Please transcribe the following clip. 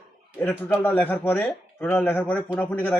এটা টোটালটা লেখার পরে পুনাপুনি।